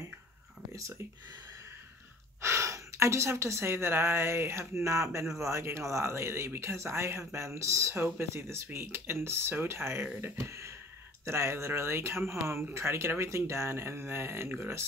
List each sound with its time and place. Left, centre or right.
2.4 s a woman's voice: right